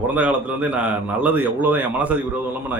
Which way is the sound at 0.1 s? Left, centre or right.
Centre.